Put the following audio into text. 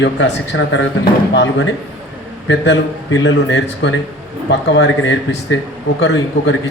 యొక్క శిక్షణ తరగతుల్లో పాల్గొని పెద్దలు పిల్లలు నేర్చుకొని పక్క వారికి నేర్పిస్తే ఒకరు ఇంకొకరికి.